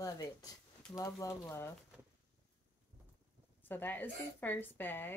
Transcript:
Love it. Love, love, love. So that is the first bag.